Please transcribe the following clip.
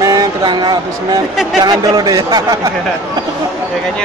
Tetangga semen, jangan dulu deh ya. Ya, kayaknya.